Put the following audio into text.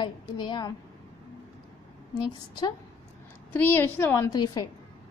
இல்லையா? நெக்ஸ்ட்டு 3 வச்சு இந்த 135.